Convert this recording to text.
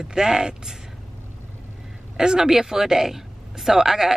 That this is gonna be a full day. So I got